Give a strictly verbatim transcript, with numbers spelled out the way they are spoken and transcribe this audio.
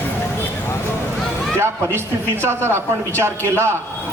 त्या परिस्थितीचा जर आपण विचार केला.